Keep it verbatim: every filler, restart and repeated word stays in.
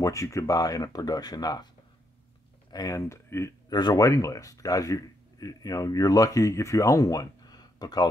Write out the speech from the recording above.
What you could buy in a production knife. And you, there's a waiting list, guys. You, you know, you're lucky if you own one, because